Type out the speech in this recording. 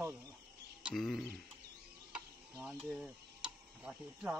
Nande.